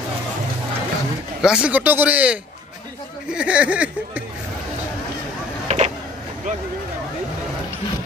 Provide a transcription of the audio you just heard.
Rasin koto kori?